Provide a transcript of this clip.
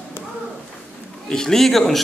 Ich liege und